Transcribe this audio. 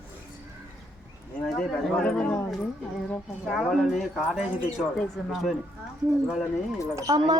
మేమైతే బెజవాడని కాటేసి తెచ్చేవాడు కృష్ణని. బెజవాడని ఇలా. అమ్మ.